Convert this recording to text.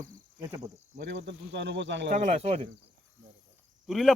याच्याबद्दल. मरीबद्दल तुमचा अनुभव चांगला. चांगला आहे, स्वाधीन. तुरीला.